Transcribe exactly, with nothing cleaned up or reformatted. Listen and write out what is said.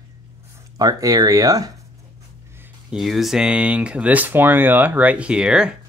Our area using this formula right here.